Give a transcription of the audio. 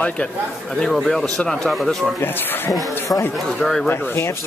Like it. I think we'll be able to sit on top of this one. That's right. That's right. This is very rigorous.